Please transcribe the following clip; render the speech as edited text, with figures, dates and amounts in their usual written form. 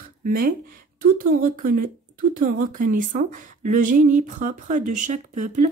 Mais tout en reconnaissant le génie propre de chaque peuple.